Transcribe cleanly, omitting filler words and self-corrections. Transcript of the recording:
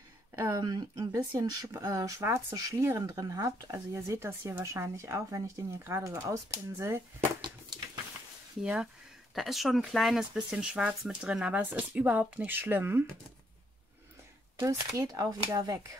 ein bisschen schwarze Schlieren drin habt. Also ihr seht das hier wahrscheinlich auch, wenn ich den hier gerade so auspinsel. Hier, da ist schon ein kleines bisschen schwarz mit drin, aber es ist überhaupt nicht schlimm. Das geht auch wieder weg.